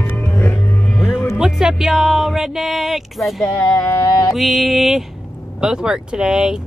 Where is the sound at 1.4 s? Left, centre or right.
Centre.